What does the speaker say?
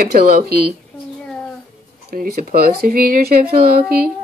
To Loki. No. Are you supposed to feed your chip to Loki?